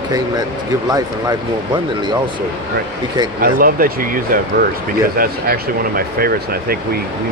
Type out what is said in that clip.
Came to give life and life more abundantly also. Right. He came, I love that you use that verse because that's actually one of my favorites, and I think we